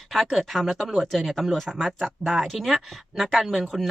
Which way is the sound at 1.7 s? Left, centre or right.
Centre.